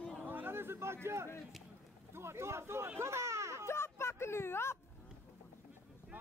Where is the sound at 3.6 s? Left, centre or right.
Left.